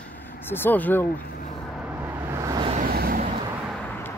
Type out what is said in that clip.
C'est só gelo.